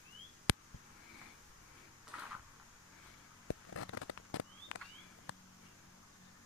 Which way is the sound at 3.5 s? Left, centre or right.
Left.